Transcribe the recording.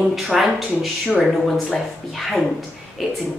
In trying to ensure no one's left behind, it's